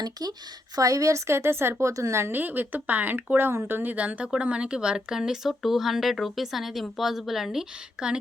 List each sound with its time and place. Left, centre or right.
0.8 s speech: right
1.3 s speech: right
1.8 s a woman's voice: right
2.3 s speech: right
3.9 s speech: right; by 7.6 s centre
8.0 s a woman's voice: centre